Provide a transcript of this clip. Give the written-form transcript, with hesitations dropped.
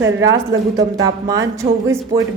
સરેરાશ લઘુત્તમ તાપમાન 26.